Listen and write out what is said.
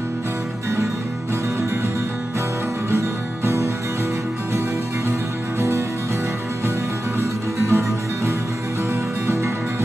(no speech)